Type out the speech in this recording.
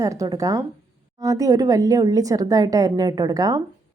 ചേർത്ത് കൊടുക്കാം. ആദ്യം ഒരു വലിയ ഉള്ളി ചെറുതായിട്ട് അരിഞ്ഞിട്ട് കൊടുക്കാം.